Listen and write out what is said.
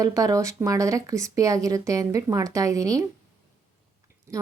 ಸ್ವಲ್ಪ ರೋಸ್ಟ್ ಮಾಡಿದ್ರೆ ಕ್ರಿಸ್ಪಿಯಾಗಿರುತ್ತೆ ಅಂದ್ಬಿಟ್ಟು ಮಾಡ್ತಾಯಿದ್ದೀನಿ.